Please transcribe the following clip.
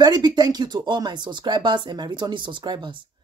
Very big thank you to all my subscribers and my returning subscribers.